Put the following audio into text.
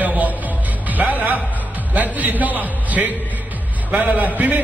要不，来来来，自己挑吧，请，来来来，冰冰。